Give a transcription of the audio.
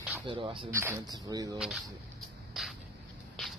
Pero hacen diferentes ruidos.